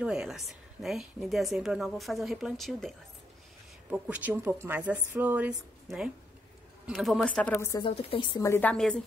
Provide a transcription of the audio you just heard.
Elas, né? Em dezembro eu não vou fazer o replantio delas. Vou curtir um pouco mais as flores, né? Eu vou mostrar pra vocês a outra que tá em cima ali da mesa.